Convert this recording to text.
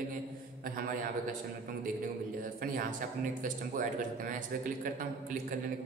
और हमारे यहाँ पे कस्टम रिंगटोन देखने को मिल जाता है। फ्रेंड यहाँ से आप अपने कस्टम को ऐड कर सकते हैं। मैं इस पर क्लिक करता हूँ। क्लिक कर लेने के